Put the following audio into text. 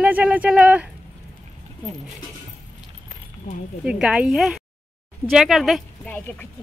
चलो चलो चलो, ये गाय है, जय कर दे।